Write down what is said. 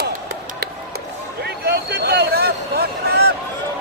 There you go. Good motion. Lock it up.